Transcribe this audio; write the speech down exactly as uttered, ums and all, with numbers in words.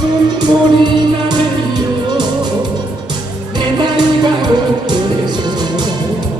눈물이 나네요. 내 나이가 어때서.